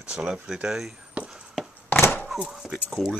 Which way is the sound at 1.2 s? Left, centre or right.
Right.